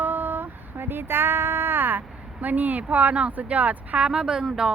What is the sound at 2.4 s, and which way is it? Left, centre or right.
Speech, right.